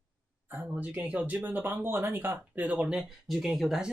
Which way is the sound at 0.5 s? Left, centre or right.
Right.